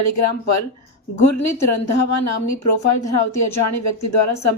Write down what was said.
Telegram પર ગુરનીત રંધાવા નામની profile ધરાવતી અજાણી વ્યક્તિ દ્વારા.